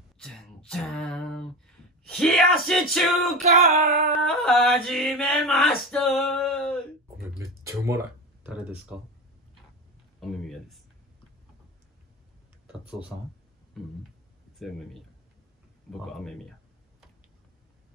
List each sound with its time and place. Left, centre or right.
0.2 s a sound: centre
2.0 s chant: centre
3.4 s female singing: right
4.1 s chant: centre
7.3 s a sound: centre
8.5 s speech: centre
10.2 s speech: centre
12.6 s a sound: centre
14.6 s chant: centre
16.1 s chant: centre